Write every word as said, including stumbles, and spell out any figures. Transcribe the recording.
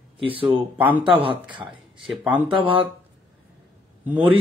কিছু পান্তা ভাত খায়। সে পান্তা ভাত মরিচ।